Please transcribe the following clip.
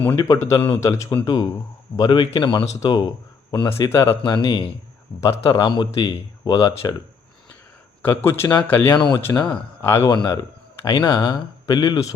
మొండి పట్టుదలను తలుచుకుంటూ బరువెక్కిన మనసుతో ఉన్న సీతారత్నాన్ని భర్త రామ్మూర్తి ఓదార్చాడు. కక్కొచ్చినా కళ్యాణం వచ్చినా ఆగవన్నారు. అయినా పెళ్ళిళ్ళు.